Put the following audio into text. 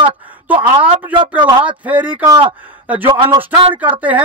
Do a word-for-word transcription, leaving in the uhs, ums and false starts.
तो आप जो प्रभात फेरी का जो अनुष्ठान करते हैं।